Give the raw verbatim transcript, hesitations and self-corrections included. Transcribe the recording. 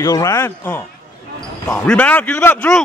You go, Ryan. Uh. Uh, rebound, get it up, Drew.